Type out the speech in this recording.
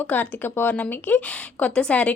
కార్తీక పౌర్ణమికి కొత్త శారీ.